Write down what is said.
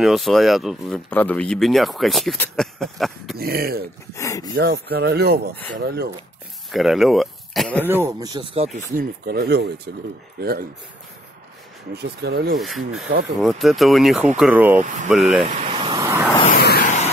Него своя тут, правда, в ебенях в каких-то. Нет, я в Королево, в Королево. Королева? Королева, мы сейчас хату снимем в Королево, я тебе говорю, реально. Мы сейчас Королева снимем хату. Вот это у них укроп, бля.